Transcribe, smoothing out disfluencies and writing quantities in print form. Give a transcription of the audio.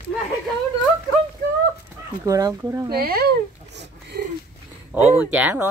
Mẹ câu nước con cua. Cua đâu, cua đâu? Nè. Ủa bự chảng luôn.